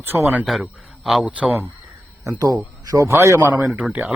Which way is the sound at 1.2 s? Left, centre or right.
Centre.